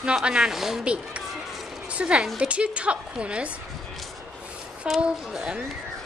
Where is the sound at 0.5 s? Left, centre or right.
Centre.